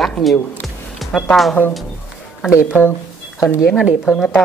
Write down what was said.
Nhiều, nó to hơn, nó đẹp hơn, hình dáng nó đẹp hơn, nó to.